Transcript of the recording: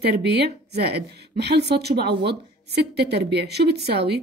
تربيع زائد محل صاد شو بعوض؟ 6 تربيع، شو بتساوي؟